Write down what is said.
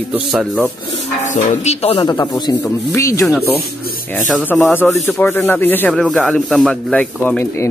Dito sa loob. So, dito na tatapusin tong video na to. Ayan, shoutout sa mga solid supporter natin dyan. Syempre, huwag kakalimutan mag-like, comment, and